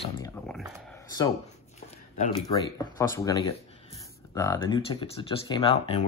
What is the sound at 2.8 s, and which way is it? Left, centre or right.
Speech, centre.